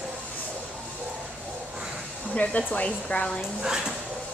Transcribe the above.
I wonder if that's why he's growling.